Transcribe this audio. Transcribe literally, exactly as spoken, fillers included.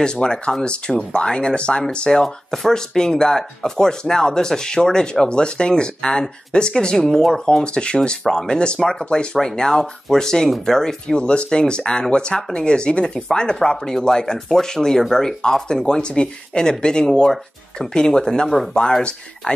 When it comes to buying an assignment sale. The first being that, of course, now there's a shortage of listings, and this gives you more homes to choose from. In this marketplace right now, we're seeing very few listings, and what's happening is even if you find a property you like, unfortunately, you're very often going to be in a bidding war, competing with a number of buyers, and